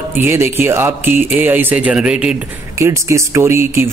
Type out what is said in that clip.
ये देखिए आपकी AI से जनरेटेड किड्स की स्टोरी की।